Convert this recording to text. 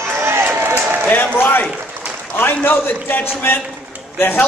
Damn right. I know the detriment the health.